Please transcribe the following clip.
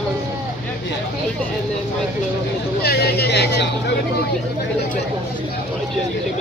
And then Michael are on the.